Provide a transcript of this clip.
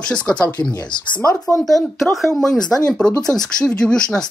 Wszystko całkiem niezłe. Smartfon ten trochę moim zdaniem producent skrzywdził już na